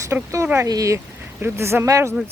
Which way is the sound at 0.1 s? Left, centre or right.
Right.